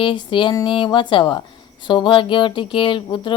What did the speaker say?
स्त्रियांनी वाचावा. सौभाग्य टिकेल, पुत्र.